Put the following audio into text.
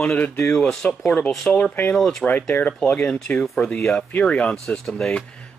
Wanted to do a portable solar panel, it's right there to plug into for the Furrion system they